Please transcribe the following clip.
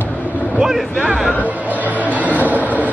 What is that?